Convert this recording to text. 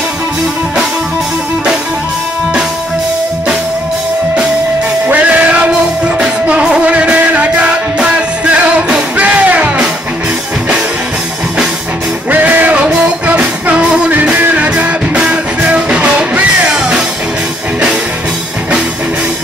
Well, I woke up this morning and I got myself a beer. Well, I woke up this morning and I got myself a beer.